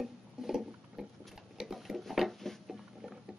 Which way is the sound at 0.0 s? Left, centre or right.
Centre.